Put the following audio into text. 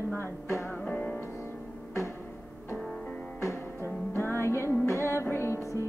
My doubts, denying every tear.